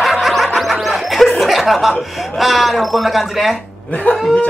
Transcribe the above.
くそやろ。あー、でもこんな感じね。見ち